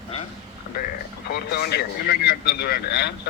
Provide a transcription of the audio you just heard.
అంటే 470 అండి. కడుతుంది చూడండి.